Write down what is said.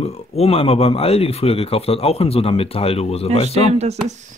Oma immer beim Aldi früher gekauft hat, auch in so einer Metalldose, weißt du? Ja, stimmt, das ist.